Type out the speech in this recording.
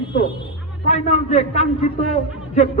Final যে কাঙ্ক্ষিত যে।